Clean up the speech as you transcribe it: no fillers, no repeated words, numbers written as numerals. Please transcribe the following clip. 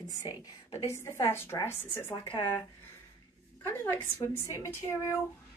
See. But this is the first dress. So it's like a kind of like swimsuit material.